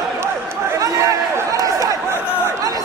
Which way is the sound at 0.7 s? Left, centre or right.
Right.